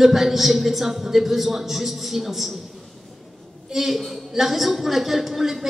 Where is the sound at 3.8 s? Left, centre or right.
Centre.